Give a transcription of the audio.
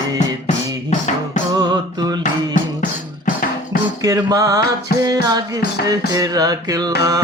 দিব তুলি, বুকের মাঝে আগলে রাখলাম।